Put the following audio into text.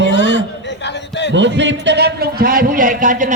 เบอร์ 10นะครับลูกชายผู้ใหญ่การจนา